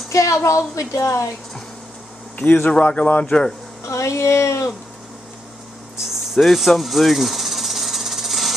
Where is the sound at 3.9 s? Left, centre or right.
Left.